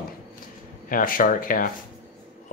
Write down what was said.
Half shark, half.